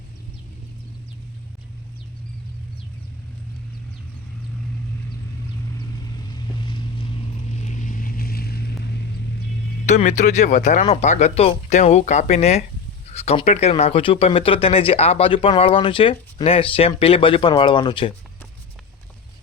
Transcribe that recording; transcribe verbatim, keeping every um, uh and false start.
તો મિત્રો, જે વધારાનો ભાગ હતો તે હું કાપીને કમ્પ્લીટ કરી નાખું છું. પણ મિત્રો, તેને જે આ બાજુ પણ વાળવાનું છે અને સેમ પેલી બાજુ પણ વાળવાનું છે.